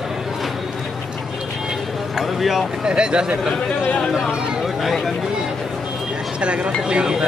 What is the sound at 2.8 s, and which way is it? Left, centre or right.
Speech, right.